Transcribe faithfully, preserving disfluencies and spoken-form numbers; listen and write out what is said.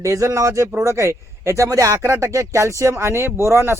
डेझल नावाचे प्रोडक्ट आहे, याच्यामध्ये अकरा टक्के कॅल्शियम आणि बोरॉन.